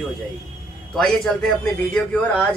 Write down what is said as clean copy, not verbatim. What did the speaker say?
हो जाएगी। तो आइए चलते हैं अपने वीडियो की ओर। आज।